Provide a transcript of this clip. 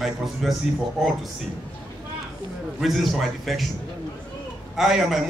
My constituency for all to see. Reasons for my defection. I and my